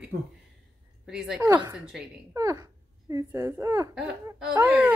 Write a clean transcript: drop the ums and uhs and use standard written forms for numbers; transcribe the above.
But he's like concentrating. Oh, he says, oh. Oh, there it